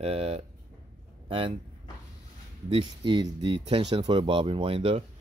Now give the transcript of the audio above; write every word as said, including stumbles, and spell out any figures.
Uh, and this is the tension for a bobbin winder.